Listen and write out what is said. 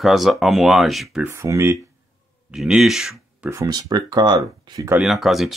Casa Amouage, perfume de nicho, perfume super caro, que fica ali na casa entre